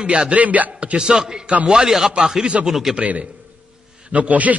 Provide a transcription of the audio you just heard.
بیا دریم، بیا چې څه کموالی هغه په آخري صفونو کې پرېږدی. نو کوشش.